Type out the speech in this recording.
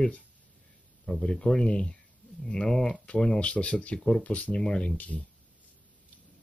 Поприкольней. Но понял, что все-таки корпус не маленький.